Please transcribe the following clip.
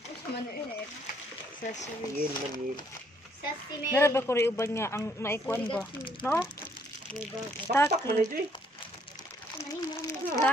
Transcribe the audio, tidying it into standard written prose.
Accessories. Ngil man ngil. Nara ba ko ri uban nga ang naikuan ba? No? Pakpak man ni Joy.